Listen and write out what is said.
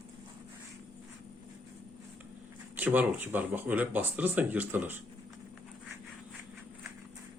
Kibar ol kibar. Bak öyle bastırırsan yırtılır.